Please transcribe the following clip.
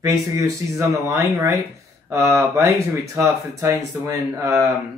Basically, their season's on the line, right? But I think it's going to be tough for the Titans to win.